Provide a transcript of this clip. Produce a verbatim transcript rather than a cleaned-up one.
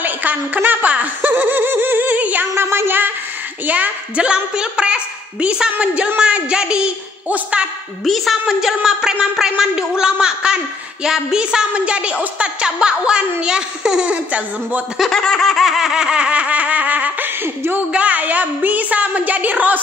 Kan kenapa? Yang namanya ya jelang pilpres bisa menjelma jadi ustadz, bisa menjelma preman-preman diulamakan, ya bisa menjadi ustadz Cak Bakwan ya, Cak Zembut juga ya, bisa menjadi rasul.